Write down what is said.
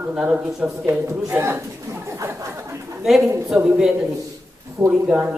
Na rodičovské združení. Nevím, co vyvedli chuligáni.